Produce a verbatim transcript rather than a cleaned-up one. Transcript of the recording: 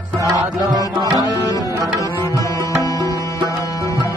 Sadho Mahal.